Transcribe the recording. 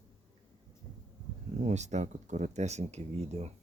Ну, ось так от коротесеньке відео.